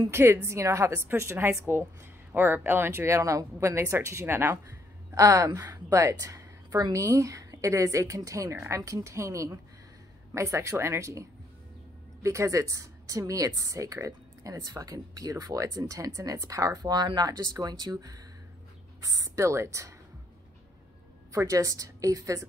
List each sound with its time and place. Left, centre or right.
0.1 s speech: right
5.1 s a woman's voice: right
21.3 s a woman's voice: right